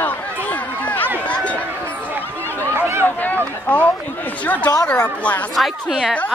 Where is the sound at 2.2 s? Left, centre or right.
Left.